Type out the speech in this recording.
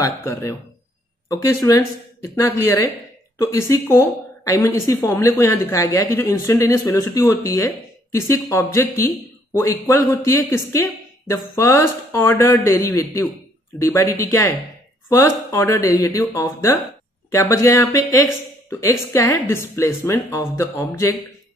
बात कर रहे हो। ओके स्टूडेंट्स, इतना क्लियर है? तो इसी को, I mean इसी फॉर्मूले को यहां दिखाया गया है कि जो इंस्टेंटेनियस वेलोसिटी होती है किसी एक ऑब्जेक्ट की, वो इक्वल होती है किसके? The first order derivative. D by dt क्या है? First order derivative of the, क्या बच गया यहाँ पे? एक्स। तो एक्स क्या है? Displacement of the object.